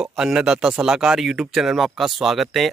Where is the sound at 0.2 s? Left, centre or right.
Centre.